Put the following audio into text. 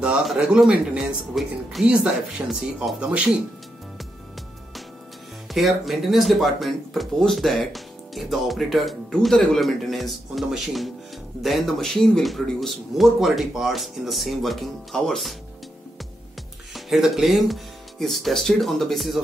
The regular maintenance will increase the efficiency of the machine. Here, maintenance department proposed that if the operator do the regular maintenance on the machine, then the machine will produce more quality parts in the same working hours. Here the claim is tested on the basis of